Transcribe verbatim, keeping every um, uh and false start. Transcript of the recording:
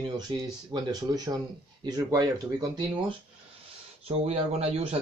Is when the solution is required to be continuous. So we are gonna use a